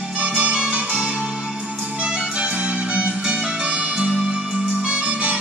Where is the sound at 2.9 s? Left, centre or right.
Right.